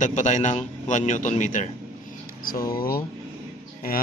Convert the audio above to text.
Pa tayo ng 1 Newton meter. So, ayan.